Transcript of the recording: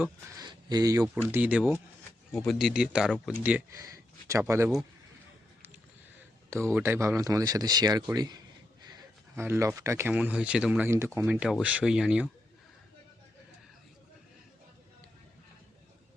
এই ওপর দিয়ে দেবো, ওপর দিয়ে দিয়ে তার ওপর দিয়ে চাপা দেবো। তো ওটাই ভাবলাম তোমাদের সাথে শেয়ার করি। আর লফটটা কেমন হয়েছে তোমরা কিন্তু কমেন্টে অবশ্যই জানিও।